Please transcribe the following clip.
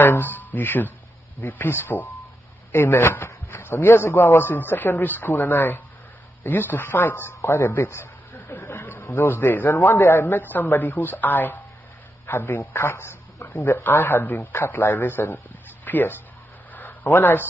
Times you should be peaceful. Amen. Some years ago, I was in secondary school and I used to fight quite a bit in those days. And one day I met somebody whose eye had been cut. I think the eye had been cut like this and pierced. And when I